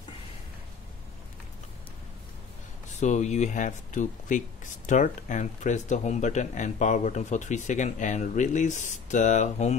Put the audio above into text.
So you have to click start and press the home button and power button for 3 seconds and release the home.